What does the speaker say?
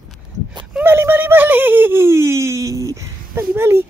Molly, Molly, Molly! Molly, Molly.